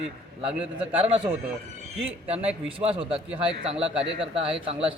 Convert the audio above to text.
लागले. त्याचं कारण असं होतं की त्यांना एक विश्वास होता की हा एक चांगला कार्यकर्ता आहे, चांगला.